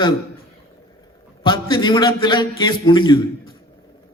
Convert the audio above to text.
10 நிமிடத்தில் கேஸ் முடிஞ்சுது.